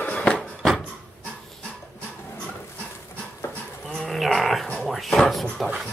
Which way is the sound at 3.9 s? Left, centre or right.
Centre.